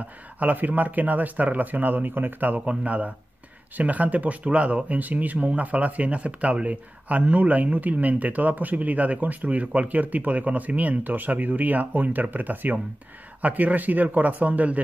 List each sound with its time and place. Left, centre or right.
0.4 s speech: right